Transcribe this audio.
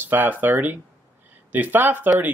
530. The 530